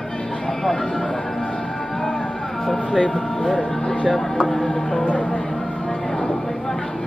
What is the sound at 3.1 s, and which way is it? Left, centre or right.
Music, centre.